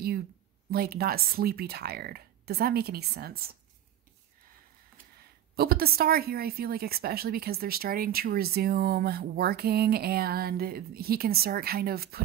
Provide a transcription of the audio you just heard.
You like not sleepy tired. Does that make any sense? But with the star here, I feel like, especially because they're starting to resume working and he can start kind of